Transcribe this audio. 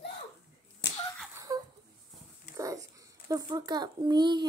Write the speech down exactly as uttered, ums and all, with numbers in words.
Guys, don't forget me.